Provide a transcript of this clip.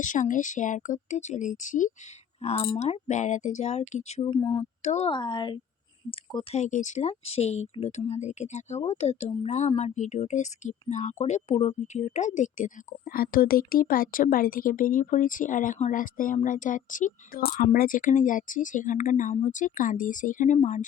সঙ্গে শেয়ার করতে চলেছি আমার বেড়াতে যাওয়ার কিছু মুহূর্ত আর কোথায় গেছিলাম সেইগুলো তোমাদেরকে দেখাবো। তো তোমরা আমার ভিডিওটা স্কিপ না করে পুরো ভিডিওটা দেখতে থাকো। আর তো দেখতেই পাচ্ছ বাড়ি থেকে বেরিয়ে পড়েছি আর এখন রাস্তায় আমরা যাচ্ছি। তো আমরা যেখানে যাচ্ছি সেখানকার নাম হচ্ছে কান্দি। সেখানে মানুষ।